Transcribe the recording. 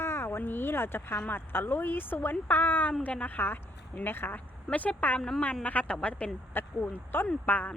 วันนี้เราจะพามาตะลุยสวนปาล์มกันนะคะ เห็นไหมคะ ไม่ใช่ปาล์มน้ำมันนะคะ แต่ว่าจะเป็นตระกูลต้นปาล์ม